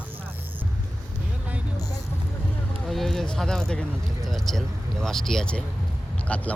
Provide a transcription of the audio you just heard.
ওই যে সাদা দেখে নিচ্ছে। দেখতে পাচ্ছেন যে মাছটি আছে কাতলা।